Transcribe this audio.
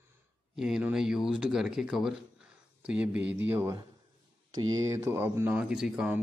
ये इन्होंने यूज्ड करके कवर तो ये भेज दिया हुआ है। तो ये तो अब ना किसी काम।